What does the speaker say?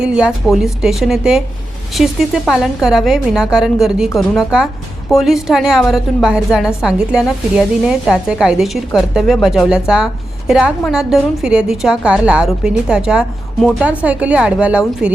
यास police station येथे शिस्तीचे पालन करावे, विनाकारण गर्दी करू नका, पोलीस ठाणे आवारातून बाहेर जाण्यास सांगितल्यानं फिर्यादीने त्याचे कायदेशीर कर्तव्य बजावल्याचा राग मनात धरून फिर्यादीच्या कारला आरोपींनी त्याच्या मोटारसायकली आडव्या लावून.